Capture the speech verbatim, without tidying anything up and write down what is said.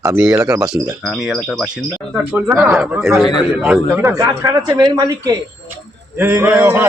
আপনি এই এলাকার বাসিন্দা? আমি এই এলাকার বাসিন্দা। এই যে- গাছ কাটাচ্ছে মেন মালিককে।